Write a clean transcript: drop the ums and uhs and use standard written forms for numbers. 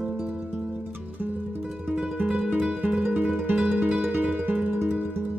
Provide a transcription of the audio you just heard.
(no speech)